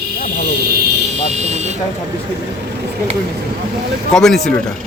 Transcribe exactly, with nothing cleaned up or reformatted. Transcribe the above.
হ্যাঁ, ভালো গরু বাড়ছে বলতে সাড়ে ছাব্বিশ কেজি স্কেল করে নিয়েছি। কবে নিয়েছিল এটা?